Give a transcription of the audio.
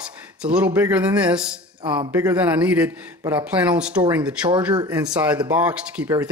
It's a little bigger than this, bigger than I needed, but I plan on storing the charger inside the box to keep everything.